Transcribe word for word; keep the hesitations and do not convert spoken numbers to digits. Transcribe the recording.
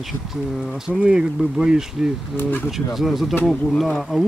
Значит, э, основные как бы бои шли э, значит, за, за дорогу на Аул.